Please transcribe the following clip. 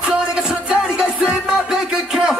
내가 천짜리가 있어 in my bank account.